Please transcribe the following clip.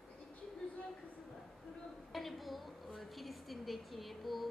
İki güzel kızı var. Pırıl. Yani bu Filistin'deki bu